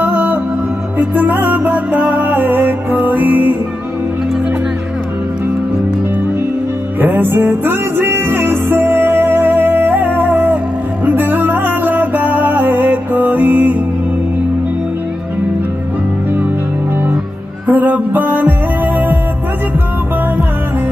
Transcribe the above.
इतना बताए कोई, कैसे तुझसे दिल ना लगाए कोई। रब्बा ने तुझको बनाने।